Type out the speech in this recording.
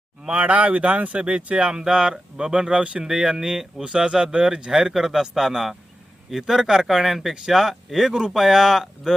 माढा विधानसभेचे आमदार बबनराव शिंदे यांनी ऊसाचा दर जाहीर करत असताना इतर कारखान्यांपेक्षा 1 रुपया दर.